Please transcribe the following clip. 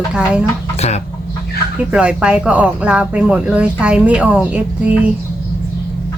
ไทยเนาะ ครับ ที่ปล่อยไปก็ออกลาวไปหมดเลยไทยไม่ออก FC.